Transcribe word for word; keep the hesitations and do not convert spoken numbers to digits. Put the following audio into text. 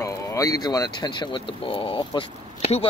Oh, you just want attention with the ball. What's two?